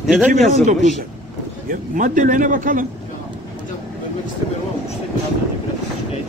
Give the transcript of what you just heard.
Neden yazılmış? 2019'da. Ya, maddelerine bakalım. Hocam bölmek istemiyorum ama müşteri az önce biraz şikayetçi.